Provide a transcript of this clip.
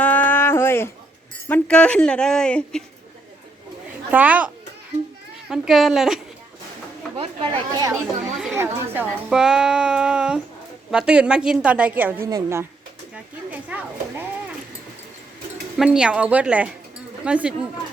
เฮ้ย มันเกินแล้วเด้ย เท้า มันเกินเลยนะ เบิดไปเลยแก้ว แก้วที่สอง ปอ บ่ตื่นมากินตอนใดแก้วที่หนึ่งนะ ก็กินแต่เช้าแล้ว มันเหนียวเอาเบิดเลย มันสิ